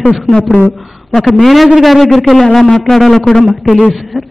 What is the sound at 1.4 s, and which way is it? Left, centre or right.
A man's voice, centre.